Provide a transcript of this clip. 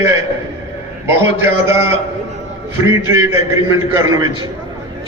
ہے بہت زیادہ free trade agreement کرن وچ۔